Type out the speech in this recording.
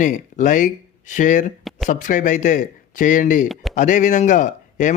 Like, share, subscribe అయితే చేయండి. అదేవిధంగా.